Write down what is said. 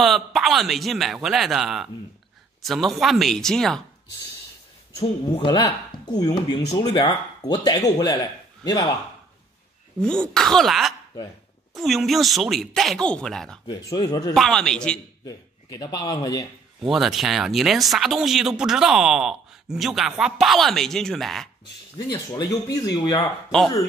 8万美金买回来的，怎么花美金呀？从乌克兰雇佣兵手里边给我代购回来的，明白吧？乌克兰对，雇佣兵手里代购回来的，对，所以说这是 8万美金，对，给他8万块钱。我的天呀，你连啥东西都不知道，你就敢花8万美金去买？人家说了有鼻子有眼，不是。